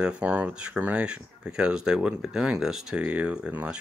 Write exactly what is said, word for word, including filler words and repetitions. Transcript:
A form of discrimination, because they wouldn't be doing this to you unless